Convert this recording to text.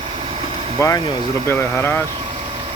Баню, зробили гараж.